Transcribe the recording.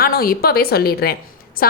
நானும் இப்போவே சொல்லிடுறேன்.